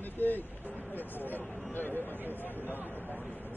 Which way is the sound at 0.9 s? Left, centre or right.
Left.